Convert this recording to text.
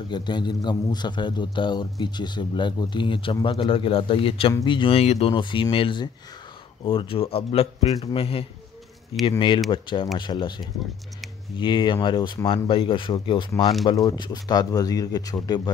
कहते हैं, जिनका मुंह सफ़ेद होता है और पीछे से ब्लैक होती है। ये चंबा कलर कहलाता है। ये चंबी जो है ये दोनों फीमेल्स हैं और जो अबलक प्रिंट में है ये मेल बच्चा है माशाल्लाह से। ये हमारे उस्मान भाई का शौक है, उस्मान बलोच उस्ताद वज़ीर के छोटे भाई।